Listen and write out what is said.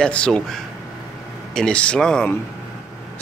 So in Islam,